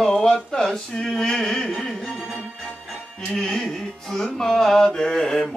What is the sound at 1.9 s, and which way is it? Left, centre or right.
Music, centre.